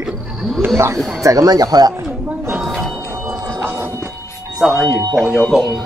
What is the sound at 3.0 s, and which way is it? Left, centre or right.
Printer, right.